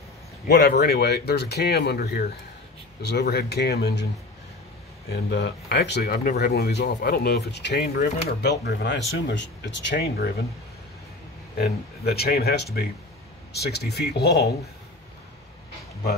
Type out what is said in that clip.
Whatever, anyway, there's a cam under here. There's an overhead cam engine. And I've never had one of these off. I don't know if it's chain driven or belt driven. I assume it's chain driven. And that chain has to be 60 feet long. But